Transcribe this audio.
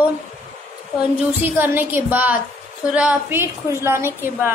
कंजूसी करने के बाद, थोड़ा पीठ खुजलाने के बाद।